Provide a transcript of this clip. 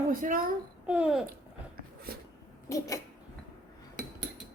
하고 싫어? 응.